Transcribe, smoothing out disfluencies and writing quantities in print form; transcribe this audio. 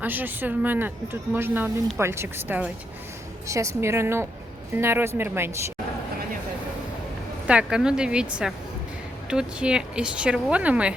А щось у мене тут можна один пальчик вставити. Зараз мірину на розмір менший. Так, а ну дивіться. Тут є із червоними.